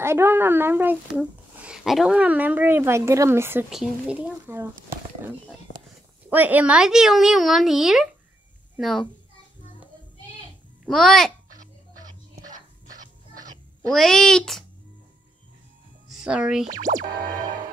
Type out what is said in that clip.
I don't remember. I think I don't remember if I did a Mr. Q video. I don't remember. Wait, am I the only one here? No. What? Wait. Sorry.